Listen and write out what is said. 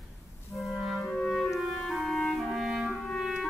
(no speech)